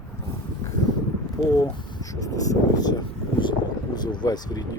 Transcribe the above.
Так. Що стосується кузова, кузов весь в рідній.